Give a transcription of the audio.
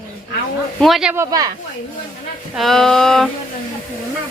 เอา งัวจะบ่ป่ะ เออ